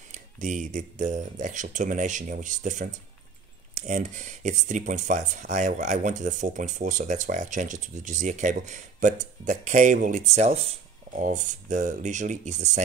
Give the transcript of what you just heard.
The actual termination here, which is different, and it's 3.5. I wanted a 4.4, so that's why I changed it to the Juzear cable. But the cable itself of the Leisurely is the same.